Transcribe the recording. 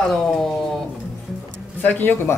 最近よく